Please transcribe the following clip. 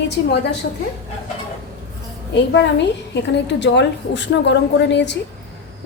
নিয়েছি ময়দার সাথে। এইবার আমি এখানে একটু জল উষ্ণ গরম করে নিয়েছি।